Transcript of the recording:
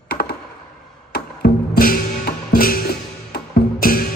(no speech)